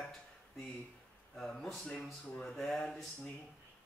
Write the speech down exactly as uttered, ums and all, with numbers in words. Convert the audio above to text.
The uh, Muslims who were there listening.